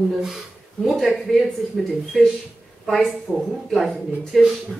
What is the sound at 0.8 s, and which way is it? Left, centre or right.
Speech, centre.